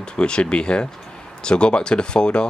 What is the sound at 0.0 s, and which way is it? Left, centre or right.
Speech, centre.